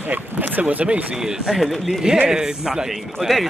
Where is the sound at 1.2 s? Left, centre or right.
Centre.